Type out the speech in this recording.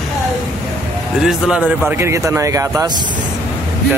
Jadi setelah dari parkir kita naik ke atas ke